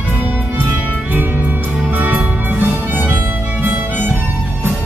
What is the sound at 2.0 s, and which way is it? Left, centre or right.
Music, right.